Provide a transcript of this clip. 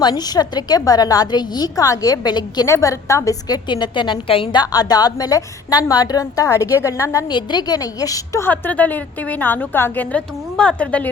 ಮನುಷ್ಯರ ಹತ್ರಕ್ಕೆ ಬರಲ್ಲ. ಆದರೆ ಈ ಕಾಗೆ ಬೆಳಗ್ಗೆನೇ ಬರುತ್ತಾ, ಬಿಸ್ಕೆಟ್ ತಿನ್ನುತ್ತೆ ನನ್ನ ಕೈಯಿಂದ. ಅದಾದಮೇಲೆ ನಾನು ಮಾಡಿರೋಂಥ ಅಡುಗೆಗಳನ್ನ ನನ್ನ ಎದುರಿಗೇನೆ, ಎಷ್ಟು ಹತ್ರದಲ್ಲಿ ಇರ್ತೀವಿ ನಾನು ಕಾಗೆ ಅಂದರೆ ತುಂಬ ಹತ್ರದಲ್ಲಿ.